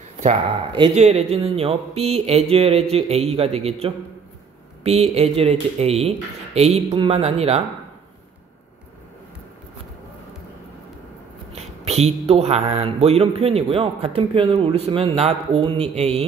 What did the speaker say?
자, as well as는요, B as well as A가 되겠죠? B as well as A, A뿐만 아니라 B 또한 뭐 이런 표현이고요. 같은 표현으로 우리 쓰면 not only A.